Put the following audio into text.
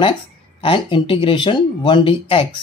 X and integration 1 dx.